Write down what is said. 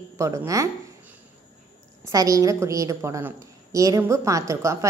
போடுங்க, சரிங்கிற குறியீடு போடணும். எறும்பு பார்த்துருக்கோம். அப்போ.